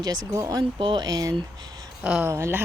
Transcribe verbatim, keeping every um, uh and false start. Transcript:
Just go on po and uh, lahat.